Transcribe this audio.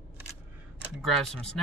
Grab some snacks.